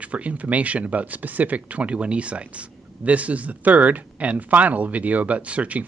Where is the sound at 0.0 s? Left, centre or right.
Right.